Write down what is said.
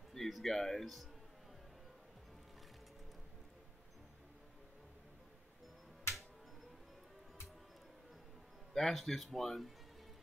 These guys. That's just one.